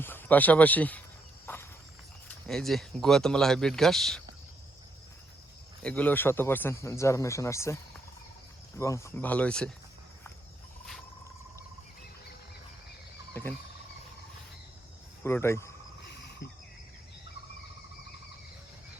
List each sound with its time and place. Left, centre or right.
0.0 s speech: centre
2.5 s speech: centre
5.8 s speech: centre
13.3 s a sound: centre
15.2 s speech: centre
16.0 s a sound: left